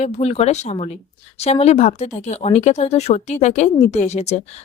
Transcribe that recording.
ভুল করে শ্যামলী। শ্যামলী ভাবতে থাকে অনিকেত হয়তো সত্যিই তাকে নিতে এসেছে।